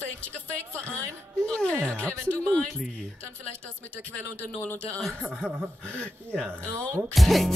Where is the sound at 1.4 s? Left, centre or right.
Centre.